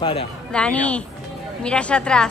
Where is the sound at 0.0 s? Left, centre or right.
Centre.